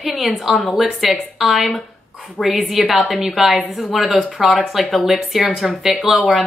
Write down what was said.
Opinions on the lipsticks. I'm crazy about them, you guys. This is one of those products like the lip serums from FitGlow where I'm